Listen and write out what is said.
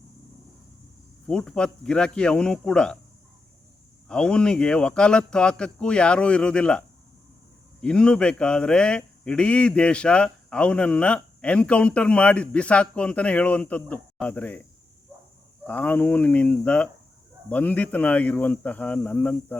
Footpath ಗಿರಾಕಿ ಅವನು ಕೂಡ. ಅವನಿಗೆ ವಕಾಲತ್ತು ಹಾಕಕ್ಕೂ ಯಾರೂ ಇರೋದಿಲ್ಲ. ಇನ್ನೂ ಬೇಕಾದರೆ ಇಡೀ ದೇಶ ಅವನನ್ನು ಎನ್ಕೌಂಟರ್ ಮಾಡಿ ಬಿಸಾಕು ಅಂತಲೇ ಹೇಳುವಂಥದ್ದು. ಆದರೆ ಕಾನೂನಿನಿಂದ ಬಂಧಿತನಾಗಿರುವಂತಹ ನನ್ನಂಥ.